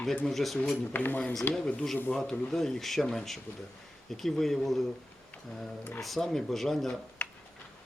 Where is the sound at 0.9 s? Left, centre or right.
Left.